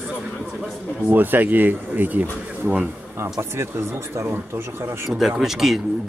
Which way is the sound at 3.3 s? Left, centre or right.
Right.